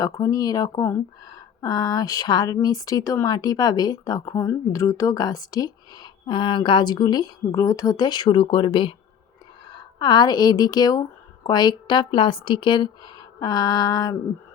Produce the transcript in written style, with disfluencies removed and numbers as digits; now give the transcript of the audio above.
যখনই এরকম সার মিশ্রিত মাটি পাবে, তখন দ্রুত গাছগুলি গ্রোথ হতে শুরু করবে। আর এদিকেও কয়েকটা প্লাস্টিকের।